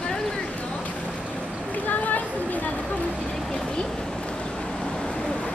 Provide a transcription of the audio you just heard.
Hindi ka nga yung ginagawa mo sila.